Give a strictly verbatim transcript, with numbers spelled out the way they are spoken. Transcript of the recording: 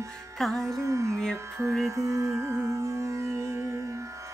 காலம் எப்பொழுது?